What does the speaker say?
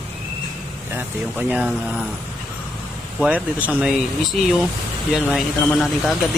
Yan, ito yung kanyang wire dito sa may ECU. Yan, makikita naman natin kaagad.